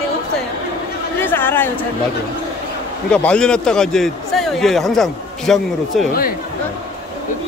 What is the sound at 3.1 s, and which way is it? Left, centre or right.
A man's voice, centre.